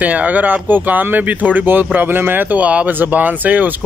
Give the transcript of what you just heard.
हैं। अगर आपको काम में भी थोड़ी बहुत प्रॉब्लम है तो आप ज़बान से उसको।